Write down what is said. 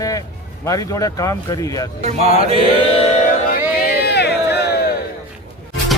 મારી જોડે કામ કરી રહ્યા છે.